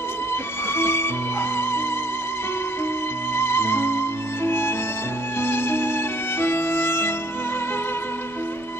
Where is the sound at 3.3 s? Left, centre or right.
Left.